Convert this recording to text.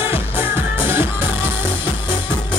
(no speech)